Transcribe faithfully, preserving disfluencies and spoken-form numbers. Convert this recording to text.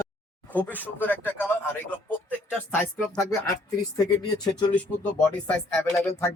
খুবই সুন্দর একটা কালার। আর এগুলো প্রত্যেকটা সাইজ ক্লাব থাকবে আটত্রিশ থেকে নিয়ে ছেচল্লিশ পর্যন্ত body size available থাকবে।